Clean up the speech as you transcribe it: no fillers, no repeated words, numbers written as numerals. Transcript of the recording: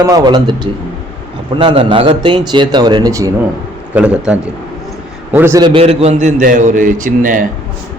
வளர்ந்துட்டு அப்படின்னா அந்த நகத்தையும் சேர்த்து அவர் என்ன செய்யணும்? கழுகத்தான் செய்யணும். ஒரு சில பேருக்கு வந்து இந்த ஒரு சின்ன